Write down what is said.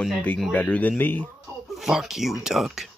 Being better than me. Fuck you, Duck.